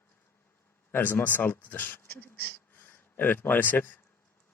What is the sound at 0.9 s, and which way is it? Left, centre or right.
Speech, left.